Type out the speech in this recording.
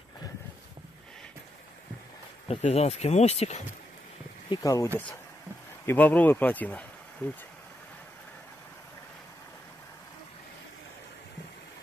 Партизанский мостик и колодец. И бобровая плотина. Видите?